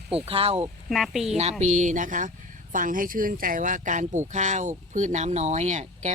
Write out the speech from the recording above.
ปลูกข้าว นาปี นาปีนะคะ ฟังให้ชื่นใจว่าการปลูกข้าวพืชน้ำน้อยเนี่ยแก้